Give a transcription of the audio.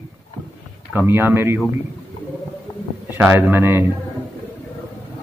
कमियां मेरी होगी, शायद मैंने।